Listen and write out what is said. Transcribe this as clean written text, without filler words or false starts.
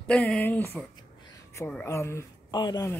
Thing for autumn.